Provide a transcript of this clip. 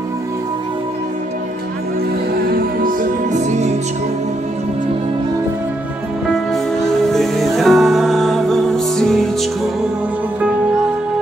Всичко, предавам всичко.